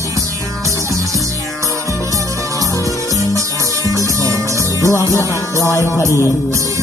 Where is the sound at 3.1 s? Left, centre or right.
Right.